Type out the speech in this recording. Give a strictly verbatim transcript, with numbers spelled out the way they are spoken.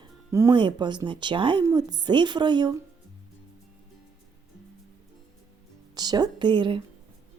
Ми позначаємо цифрою чотири.